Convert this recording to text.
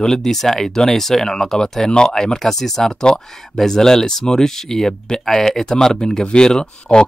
Dowladdiisa ay doonayso in cunaqabateyno ay markaasi saarto Bezalel Smotrich iyo Itamar Ben Gvir oo.